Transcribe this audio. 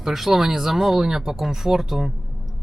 Прийшло мені замовлення по комфорту.